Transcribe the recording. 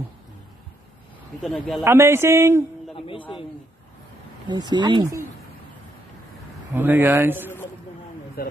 Dito naglalakad. Amazing! Amazing. Amazing. Okay guys. Sarap.